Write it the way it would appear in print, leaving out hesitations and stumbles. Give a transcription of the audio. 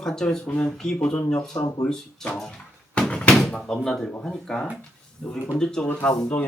관점에서 보면 비보존력처럼 보일 수 있죠. 막 넘나들고 하니까. 우리 본질적으로 다 운동이.